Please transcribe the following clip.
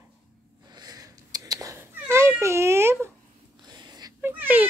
Hi, babe. Hi, babe.